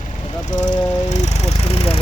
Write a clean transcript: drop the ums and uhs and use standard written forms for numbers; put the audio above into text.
এটা তো এই পরশু দিন।